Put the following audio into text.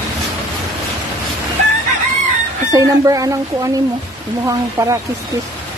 Kasi number anang kuan nimo, imuhang para kiskis.